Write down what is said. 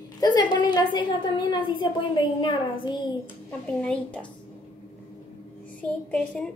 Entonces se ponen las cejas también, así se pueden peinar, así, están peinaditas. Sí, crecen.